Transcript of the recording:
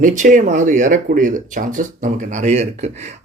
நிச்சயமாக அது ஏறக்கூடியது சான்சஸ் நமக்கு நிறைய இருக்குது.